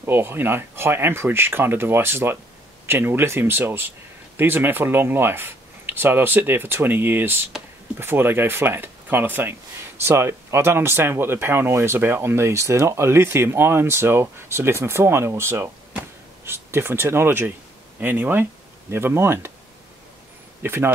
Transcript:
Or, you know, high amperage kind of devices like general lithium cells. These are meant for long life. So they'll sit there for 20 years before they go flat, kind of thing. So I don't understand what the paranoia is about on these. They're not a lithium ion cell, it's a lithium thionyl cell. It's different technology. Anyway, never mind. If you know